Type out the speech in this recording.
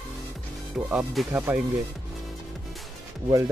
तो आप दिखा पाएंगे।